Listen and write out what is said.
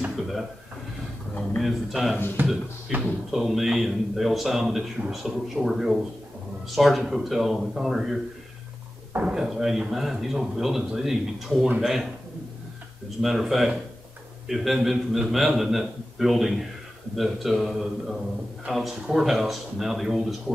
For that. Many is the time that people told me, and Dale Salmonich, who was Short Hills Sergeant Hotel on the corner here, you guys are out of your mind. These old buildings, they need to be torn down. As a matter of fact, if it hadn't been for Ms. Madeline, that building that housed the courthouse, now the oldest courthouse.